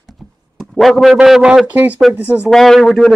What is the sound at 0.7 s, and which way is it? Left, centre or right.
A man's voice, centre.